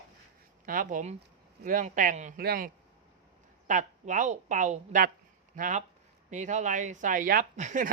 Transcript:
นะครับผมเรื่องแต่งเรื่อง ตัดเว้าเป่าดัดนะครับ มีเท่าไรใส่ยับ